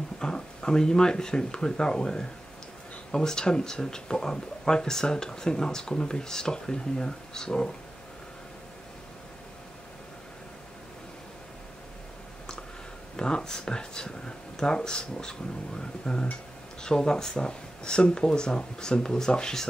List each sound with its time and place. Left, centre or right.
0.2 s speech: centre
13.1 s speech: left